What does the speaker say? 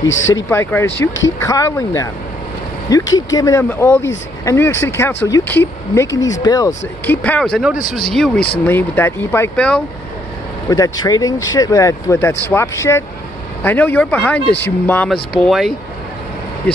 These city bike riders, you keep coddling them. You keep giving them all these, and New York City Council, you keep making these bills. Keep Powers, I know this was you recently with that e-bike bill, with that trading shit, with that swap shit. I know you're behind this, you mama's boy. You